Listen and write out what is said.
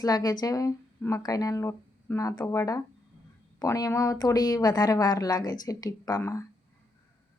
લાગે છે મકાઈના લોટના તો વડા, પણ એમાં થોડી વધારે વાર લાગે છે ટીપવામાં.